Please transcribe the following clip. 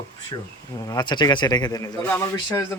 Sure. আচ্ছা ঠিক আছে, রেখে দেন। তবে আমার বিশ্বাস যে।